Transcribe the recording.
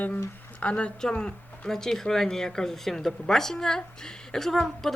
А на цій хвилині я кажу всім до побачення. Якщо вам